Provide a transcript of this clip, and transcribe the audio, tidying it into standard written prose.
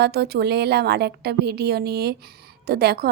তো চলে এলাম আর একটা ভিডিও নিয়ে। তো দেখো।